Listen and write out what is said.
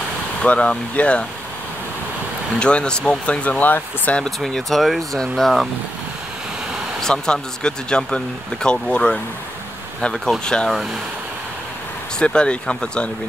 But yeah, enjoying the small things in life, the sand between your toes, and sometimes it's good to jump in the cold water and have a cold shower and step out of your comfort zone every